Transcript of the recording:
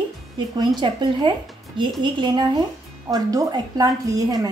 ये queen chapel है, ये एक लेना है और 2 एग प्लांट लिए हैं मैंने।